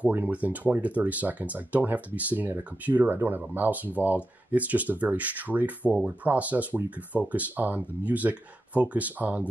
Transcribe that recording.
Recording within 20 to 30 seconds. I don't have to be sitting at a computer. I don't have a mouse involved. It's just a very straightforward process where you can focus on the music, focus on the